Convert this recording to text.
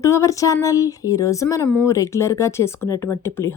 To our channel. ఈరోజు మనము రెగ్యులర్గా చేసుకునేటువంటి పులిహోర.